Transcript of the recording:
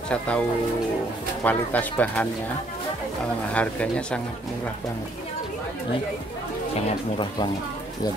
Saya tahu kualitas bahannya, harganya sangat murah banget. Ini sangat murah banget. Ya.